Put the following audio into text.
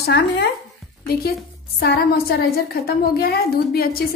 आसान है। देखिए सारा मॉइस्चराइजर खत्म हो गया है, दूध भी अच्छे से।